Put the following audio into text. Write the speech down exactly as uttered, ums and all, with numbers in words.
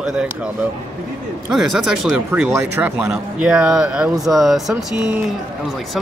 And then combo. Okay, so that's actually a pretty light trap lineup. Yeah, I was uh seventeen. I was like seventeen.